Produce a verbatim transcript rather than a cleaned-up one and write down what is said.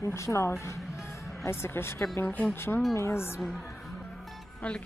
vinte e nove. Esse aqui acho que é bem quentinho mesmo. Olha que